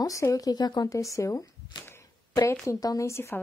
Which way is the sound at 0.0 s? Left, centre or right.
Left.